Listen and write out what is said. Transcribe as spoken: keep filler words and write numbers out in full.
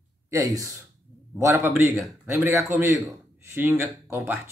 E é isso. Bora pra briga. Vem brigar comigo. Xinga, compartilha.